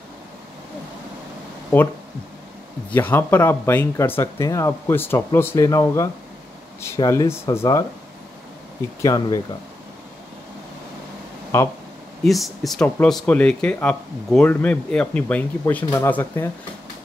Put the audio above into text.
और यहाँ पर आप बाइंग कर सकते हैं। आपको स्टॉप लॉस लेना होगा 46,091 का। आप इस स्टॉप लॉस को लेके आप गोल्ड में अपनी बाइंग की पोजीशन बना सकते हैं।